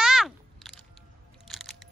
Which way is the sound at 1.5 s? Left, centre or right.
Centre.